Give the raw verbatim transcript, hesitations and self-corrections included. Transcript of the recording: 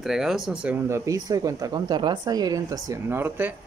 Entregado es un segundo piso y cuenta con terraza y orientación norte.